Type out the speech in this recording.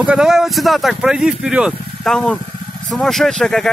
Ну-ка, давай вот сюда так, пройди вперед. Там вон сумасшедшая какая.